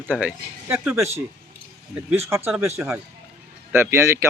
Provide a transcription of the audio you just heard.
হয়? একটু বেশি, বিষ খরচাটা বেশি হয়। তা পেঁয়াজের।